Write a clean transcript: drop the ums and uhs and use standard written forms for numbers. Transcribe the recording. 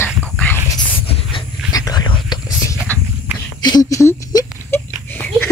Ko guys, nagluluto siya.